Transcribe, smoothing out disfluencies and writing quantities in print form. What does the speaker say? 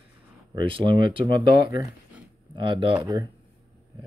Recently went to my doctor, eye doctor.